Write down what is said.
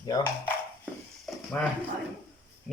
เดี๋ยว มา